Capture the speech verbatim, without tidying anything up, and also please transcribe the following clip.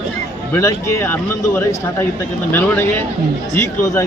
ಬೆಳಗ್ಗೆ ಹನ್ನೊಂದುವರೆಗೆ ಸ್ಟಾರ್ಟ್ ಆಗಿರ್ತಕ್ಕಂಥ ಮೆರವಣಿಗೆ ಈಗ ಕ್ಲೋಸ್.